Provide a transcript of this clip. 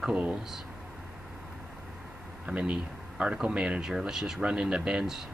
Articles. I'm in the article manager. Let's just run into Ben's.